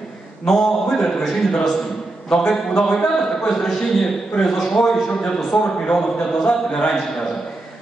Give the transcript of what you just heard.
Но мы до этого еще не доросли. У долгопятов такое сращение произошло еще где-то 40 миллионов лет назад или раньше даже.